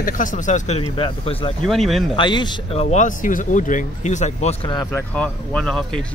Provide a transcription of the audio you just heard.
The customer service could have been better because like you weren't even in there. Ayush, whilst he was ordering, he was like, "Boss, can I have like 1.5 kg?